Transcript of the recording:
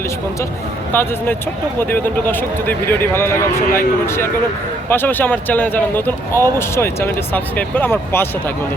40-50। তাদের জন্য ছোট্ট প্রতিবেদনটা। দর্শক, যদি ভিডিওটি ভালো লাগে অবশ্যই like, comment, share করবেন। পাশাপাশি আমার চ্যানেলে যারা নতুন অবশ্যই চ্যানেলটি সাবস্ক্রাইব করে আমার পাশে থাকবেন।